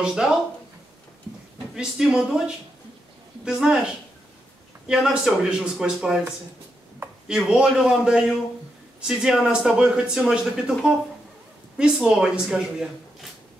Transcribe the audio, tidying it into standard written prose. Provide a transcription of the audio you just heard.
Ждал? Вестима дочь? Ты знаешь, я на все гляжу сквозь пальцы. И волю вам даю. Сиди она с тобой хоть всю ночь до петухов, ни слова не скажу я.